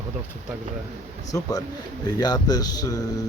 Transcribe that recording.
Hodowców, także Super. Ja też.